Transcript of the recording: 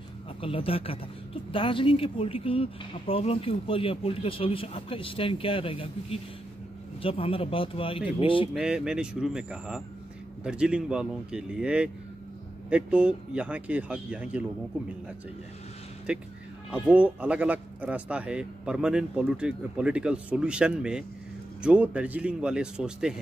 आपका लद्दाख का था। तो दार्जिलिंग के पॉलिटिकल प्रॉब्लम के ऊपर या पॉलिटिकल सॉल्यूशन आपका स्टैंड क्या रहेगा? क्योंकि जब हमारा बात हुआ इधर नहीं, वो मैंने शुरू में कहा, दार्जिलिंग वालों के लिए एक तो यहाँ के हक यहाँ के लोगों को मिलना चाहिए, ठीक। अब वो अलग अलग रास्ता है। Permanent political solution में जो दार्जिलिंग वाले सोचते हैं।